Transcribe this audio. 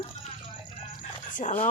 చాలా.